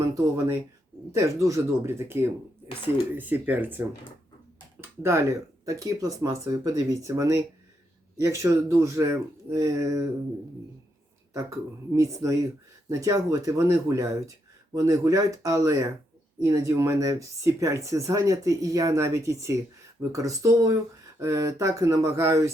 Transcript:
Монтований. Теж дуже добрі такі всі пяльці. Далі, такі пластмасові, подивіться, вони, якщо дуже так міцно їх натягувати, вони гуляють. Вони гуляють, але іноді в мене всі пяльці зайняті, і я навіть і ці використовую. Так намагаюся.